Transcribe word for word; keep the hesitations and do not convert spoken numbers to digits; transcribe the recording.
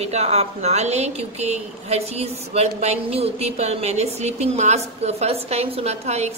बेटा आप ना लें क्योंकि हर चीज़ वर्थ बाइंग नहीं होती। पर मैंने sleeping mask first time सुना था एक।